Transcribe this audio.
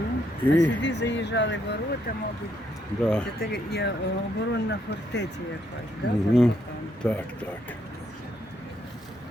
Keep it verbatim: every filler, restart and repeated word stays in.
І, А сюди заїжджали ворота, мабуть. Да. Це таке є оборонна фортеця якась, да? Мгм. Там? Так, так.